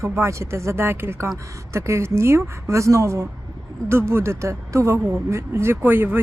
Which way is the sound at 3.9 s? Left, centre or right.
Right.